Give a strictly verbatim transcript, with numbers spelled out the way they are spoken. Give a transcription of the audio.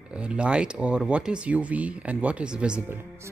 uh, light, or what is U V and what is visible.